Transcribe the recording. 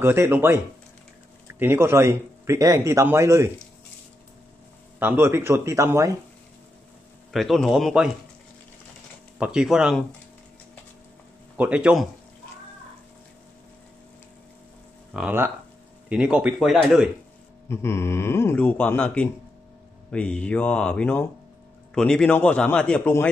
ขือเทศลงไป ทีนี้ก็ใส่พริกแห้งที่ตำไว้เลย ตามด้วยพริกสดที่ตำไว้ ใส่ต้นหอมลงไป ผักชีฝรั่ง กดให้จม เอาละ ทีนี้ก็ปิดไฟได้เลย ดูความน่ากิน ไอ้ยาพี่น้อง ส่วนนี้พี่น้องก็สามารถที่จะปรุงให้